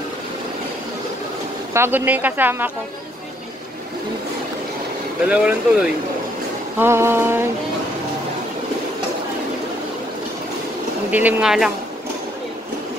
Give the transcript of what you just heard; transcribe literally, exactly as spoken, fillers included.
Pagod na yung kasama ko. Dalawa lang tuloy. Ay. Ang dilim nga lang.